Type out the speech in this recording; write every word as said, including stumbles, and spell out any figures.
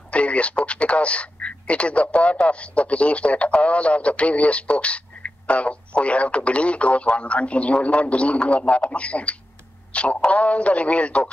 Previous books, because it is the part of the belief that all of the previous books, uh, we have to believe those ones. Until you will not believe, you are not a Muslim. So all the revealed books.